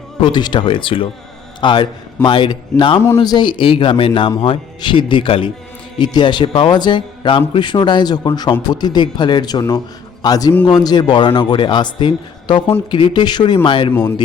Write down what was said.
প্রতিষ্ঠা হয়েছিল। আর মায়ের নাম অনুযায়ী এই গ্রামের নাম হয় সিদ্ধিকালী। ইতিহাসে পাওয়া যায়, রামকৃষ্ণ রায় যখন সম্পত্তি দেখভালের জন্য আজিমগঞ্জের বরানগরে আসতেন, তখন কিরীটেশ্বরী মায়ের মন্দির।